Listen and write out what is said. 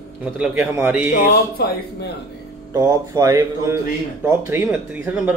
मतलब कि हमारी टॉप 5 में आ रहे हैं। टॉप 5, टॉप 3 में, टॉप 3 में तीसरे नंबर।